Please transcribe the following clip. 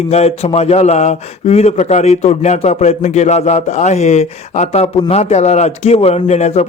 लिंगायत समाजाला विविध प्रकारे तोडण्याचा प्रयत्न केला जात आहे. आता पुन्हा त्याला राजकीय वळण देण्याचा.